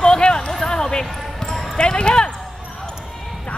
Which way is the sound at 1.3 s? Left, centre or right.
Centre.